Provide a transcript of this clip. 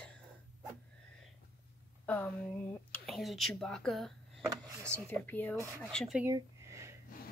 Here's a Chewbacca C-3PO action figure.